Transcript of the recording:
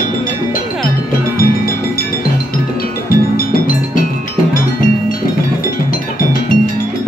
(no speech)